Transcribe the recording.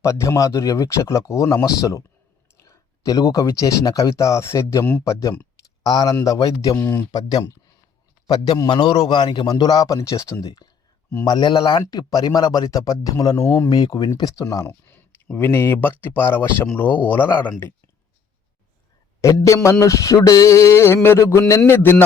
పద్యమాధుర్య వీక్షకులకు నమస్సులు. తెలుగు కవి చేసిన కవిత సేద్యం పద్యం, ఆనంద వైద్యం పద్యం. పద్యం మనోరోగానికి మందులా పనిచేస్తుంది. మల్లెలలాంటి పరిమళభరిత పద్యములను మీకు వినిపిస్తున్నాను. విని భక్తి పారవశ్యంలో ఓలలాడండి. ఎడ్డి మనుష్యుడే మెరుగు నెన్ని.